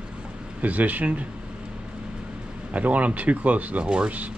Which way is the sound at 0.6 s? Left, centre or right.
Right.